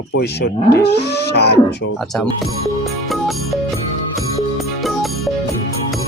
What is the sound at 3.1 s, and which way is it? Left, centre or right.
Music, centre.